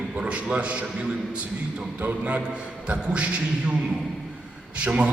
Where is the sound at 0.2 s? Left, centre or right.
Right.